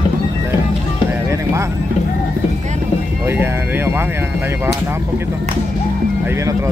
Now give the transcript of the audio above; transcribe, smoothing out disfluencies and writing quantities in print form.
Allá vienen más. Hoy ya han venido más, el año pasado andaba un poquito. Ahí viene otro.